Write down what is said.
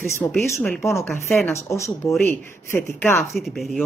Χρησιμοποιήσουμε λοιπόν ο καθένας όσο μπορεί θετικά αυτή την περίοδο.